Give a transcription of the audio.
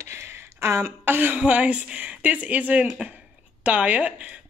Otherwise, this isn't diet.